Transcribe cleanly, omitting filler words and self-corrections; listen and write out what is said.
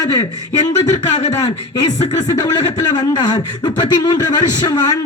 என்பதற்காக தான் இயேசு கிறிஸ்து இந்த உலகத்துல வந்தார். 33 வருஷம்.